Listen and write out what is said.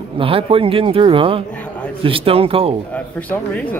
The hype wasn't getting through, huh? Just stone cold. For some reason.